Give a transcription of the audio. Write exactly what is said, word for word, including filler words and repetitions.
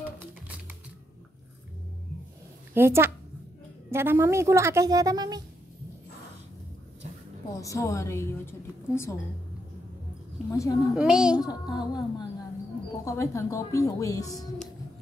Eh, Cak. Cak Tamami iku lho akeh Cak Tamami. Poso are yo aja dipaksa. Masih anak Mi. Mosok tahu mangan. Pokok wedang kopi ya wis.